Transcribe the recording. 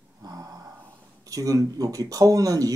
아, 지금 여기 파혼한.